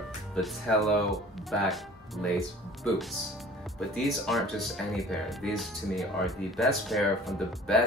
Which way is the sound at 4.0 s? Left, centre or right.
Centre.